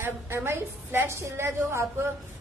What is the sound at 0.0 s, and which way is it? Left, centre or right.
A woman's voice, right.